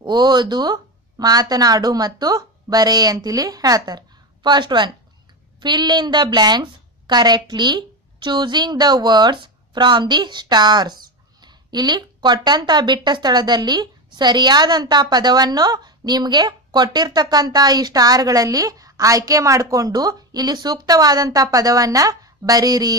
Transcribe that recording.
ಓದು, ಮಾತನಾಡು ಮತ್ತು ಬರೆ ಅಂತಿಲ್ಲಿ ಹೇಳ್ತಾರೆ. First one, fill in the blanks correctly choosing the words from the stars. ಇಲ್ಲಿ ಕೊಟ್ಟಂತ ಬಿಟ್ಟ ಸ್ಥಳದಲ್ಲಿ ಸರಿಯಾದಂಥ ಪದವನ್ನು ನಿಮಗೆ ಕೊಟ್ಟಿರ್ತಕ್ಕಂಥ ಈ ಸ್ಟಾರ್ಗಳಲ್ಲಿ ಆಯ್ಕೆ ಮಾಡಿಕೊಂಡು ಇಲ್ಲಿ ಸೂಕ್ತವಾದಂಥ ಪದವನ್ನ ಬರೀರಿ.